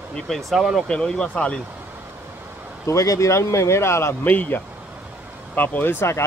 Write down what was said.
Y pensábamos que no iba a salir. Tuve que tirarme, mira, a las millas para poder sacar.